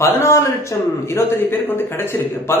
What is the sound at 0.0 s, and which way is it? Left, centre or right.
Speech, left.